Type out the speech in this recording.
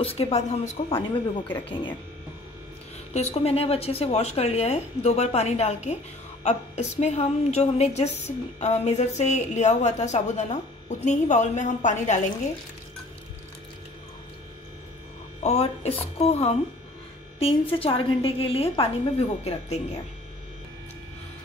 उसके बाद हम इसको पानी में भिगो के रखेंगे। तो इसको मैंने अब अच्छे से वॉश कर लिया है 2 बार पानी डाल के। अब इसमें हम जो हमने जिस मेज़र से लिया हुआ था साबूदाना, उतनी ही बाउल में हम पानी डालेंगे और इसको हम 3 से 4 घंटे के लिए पानी में भिगो के रख देंगे।